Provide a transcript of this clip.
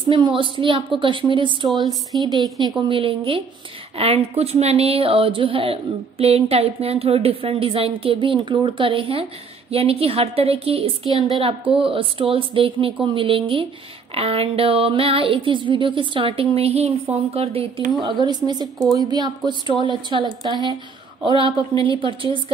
इसमें मोस्टली आपको कश्मीरी स्टॉल्स ही देखने को मिलेंगे एंड कुछ मैंने जो है प्लेन टाइप में थोड़े डिफरेंट डिज़ाइन के भी इंक्लूड करे हैं, यानी कि हर तरह की इसके अंदर आपको स्टॉल्स देखने को मिलेंगे। एंड मैं एक इस वीडियो की स्टार्टिंग में ही इन्फॉर्म कर देती हूँ, अगर इसमें से कोई भी आपको स्टॉल अच्छा लगता है और आप अपने लिए परचेज।